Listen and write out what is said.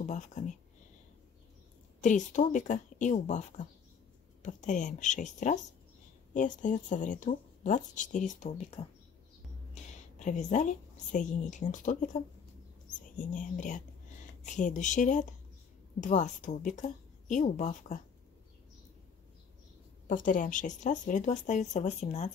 Убавками. 3 столбика и убавка. Повторяем 6 раз, и остается в ряду 24 столбика. Провязали соединительным столбиком, соединяем ряд. Следующий ряд 2 столбика и убавка. Повторяем 6 раз, в ряду остается 18.